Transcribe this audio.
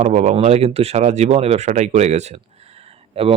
বাবা, ওনারা কিন্তু সারা জীবন এই ব্যবসাটাই করে গেছেন। এবং